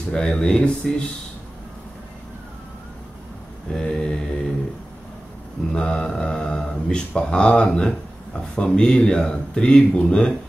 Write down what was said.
Israelenses, na Mishpahá, né? A família, a tribo, né?